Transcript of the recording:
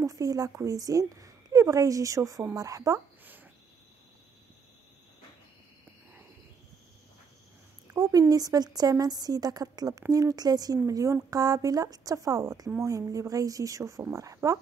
وفيه la cuisine. اللي بغى يجي يشوفو مرحبا. وبالنسبة للثمن السيدة كطلب 32 مليون قابله للتفاوض. المهم اللي بغى يجي يشوفو مرحبا.